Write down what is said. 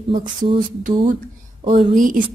मखसूस दूध और रुई।